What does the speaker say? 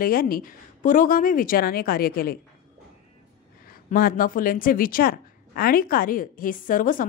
यांनी पुरोगामी विचाराने कार्य केले. महात्मा फुलेंचे विचार आणि कार्य हे सर्व.